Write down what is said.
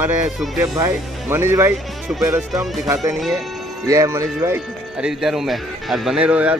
हमारे सुखदेव भाई, मनीष भाई छुपे रुस्तम दिखाते नहीं है, ये है मनीष भाई। अरे इधर हूँ मैं, और बने रहो यार।